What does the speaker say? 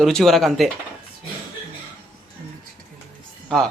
రుచి వరకు అంతే.